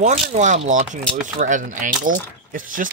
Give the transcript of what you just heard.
Wondering why I'm launching Lucifer at an angle? It's just